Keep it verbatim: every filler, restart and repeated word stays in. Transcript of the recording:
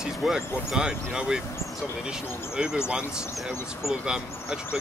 Work, what don't. You know, we some of the initial Ubu ones uh, was full of um, Atriplex.